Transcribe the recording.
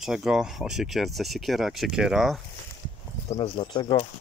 Dlaczego o siekierce? Siekiera jak siekiera. Natomiast dlaczego?